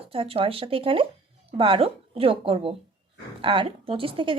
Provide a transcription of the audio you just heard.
6-এর সাথে এখানে 12 যোগ করব। আর 25 থেকে